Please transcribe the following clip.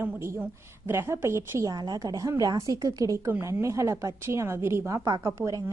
முடியும். கிரக பயிற்சியால் கடகம் ராசிக்கு கிடைக்கும் நன்மைகளை பற்றி நம்ம விரிவாக பார்க்க போகிறோங்க.